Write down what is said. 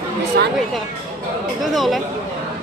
This one? Wait there. $2.